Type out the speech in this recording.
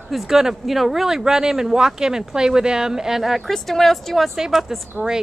who's going to, you know, really run him and walk him and play with him. And Kristen, what else do you want to say about this great